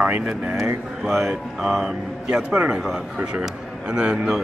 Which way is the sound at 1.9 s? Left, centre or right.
Right.